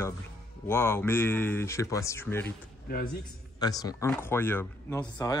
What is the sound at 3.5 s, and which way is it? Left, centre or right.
Speech, centre.